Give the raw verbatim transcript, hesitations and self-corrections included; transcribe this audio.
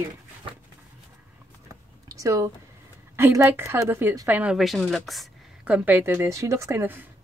So I like how the final version looks compared to this. She looks kind of